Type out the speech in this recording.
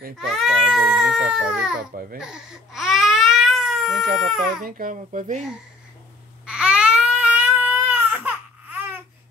Vem, papai, vem, vem, papai, vem, papai, vem. Vem cá, papai, vem cá, papai, vem.